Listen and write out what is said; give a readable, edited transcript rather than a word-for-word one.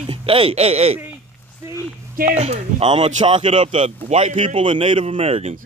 Hey, hey, hey. See, Cameron. I'm going to chalk it up to white people and Native Americans.